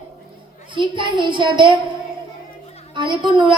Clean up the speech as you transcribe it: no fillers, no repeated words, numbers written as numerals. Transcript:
শিক্ষা হিসাবে আলিপুর।